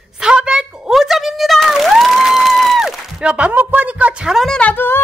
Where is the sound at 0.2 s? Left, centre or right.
Centre.